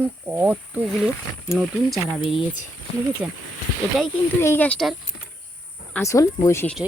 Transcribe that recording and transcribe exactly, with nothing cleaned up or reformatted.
কতগুলো নতুন চারা বেরিয়েছে, দেখেছেন? এটাই কিন্তু এই গাছটার আসল বৈশিষ্ট্য।